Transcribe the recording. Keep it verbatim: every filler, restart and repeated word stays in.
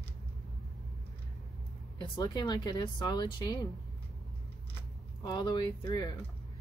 It's looking like it is solid chain all the way through.